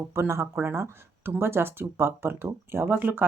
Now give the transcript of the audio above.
ಉಪ್ಪನ್ನು ಹಾಕ್ಕೊಳ್ಳೋಣ. ತುಂಬ ಜಾಸ್ತಿ ಉಪ್ಪು ಹಾಕ್ಬಾರ್ದು. ಯಾವಾಗಲೂ.